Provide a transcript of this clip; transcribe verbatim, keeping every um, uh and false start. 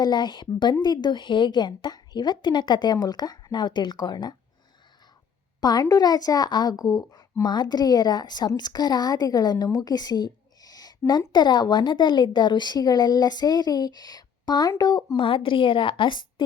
ಎಲ್ಲ ಬಂದಿದ್ದು ಹೇಗೆ ಅಂತ ಇವತ್ತಿನ ಕಥೆಯ ಮೂಲಕ ನಾವು ತಿಳ್ಕೊಳ್ಳೋಣ. ಪಾಂಡುರಾಜ ಹಾಗೂ ಮಾದ್ರಿಯರ ಸಂಸ್ಕಾರಾದಿಗಳನ್ನು ಮುಗಿಸಿ ನಂತರ ವನದಲ್ಲಿದ್ದ ಋಷಿಗಳೆಲ್ಲ ಸೇರಿ ಪಾಂಡು ಮಾದ್ರಿಯರ ಅಸ್ಥಿ.